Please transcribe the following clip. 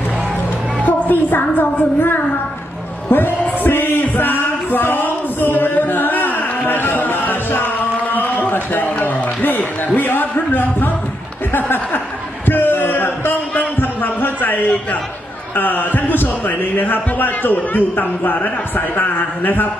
643205ครับ 643205 นะครับ นี่วีออสรุ่นรองท็อป คือต้องทำความเข้าใจกับ ท่านผู้ชมหน่อยหนึงนะครับ เพราะว่าโจทย์อยู่ต่ำกว่าระดับสายตานะครับ